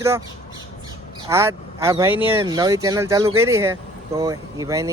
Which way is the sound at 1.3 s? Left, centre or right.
Centre.